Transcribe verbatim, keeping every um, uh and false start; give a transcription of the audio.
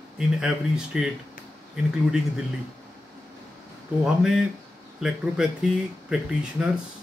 In every state including Delhi. तो हमने electropathy practitioners.